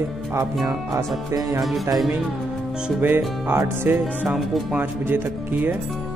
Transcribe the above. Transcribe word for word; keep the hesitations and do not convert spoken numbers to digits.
आप यहाँ आ सकते हैं। यहाँ की टाइमिंग सुबह आठ से शाम को पाँच बजे तक की है।